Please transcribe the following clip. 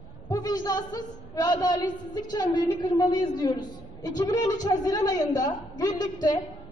Bu vicdansız ve adaletsizlik çemberini kırmalıyız diyoruz. 2013 Haziran ayında Güllük'te